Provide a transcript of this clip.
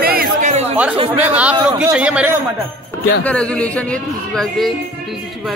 और उसमें आप लोग की चाहिए मेरे को मदद। क्या का रेजोल्यूशन ये 365 days 365।